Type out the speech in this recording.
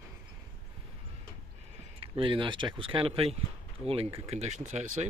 Really nice Jekyll's canopy, all in good condition so it seems.